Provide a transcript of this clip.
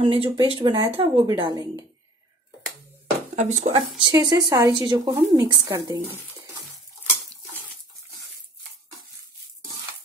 हमने जो पेस्ट बनाया था वो भी डालेंगे। अब इसको अच्छे से सारी चीजों को हम मिक्स कर देंगे।